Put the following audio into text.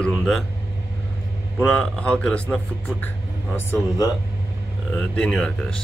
Durumda. Buna halk arasında fık fık hastalığı da deniyor arkadaşlar.